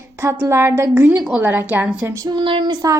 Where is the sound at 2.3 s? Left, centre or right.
Right.